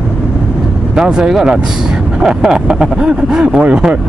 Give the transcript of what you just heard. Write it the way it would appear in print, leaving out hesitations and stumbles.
男性が拉致。おいおい。